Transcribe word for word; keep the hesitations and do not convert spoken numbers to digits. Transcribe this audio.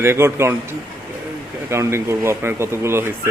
Record count counting করবো আপনার কতগুলো হয়েছে।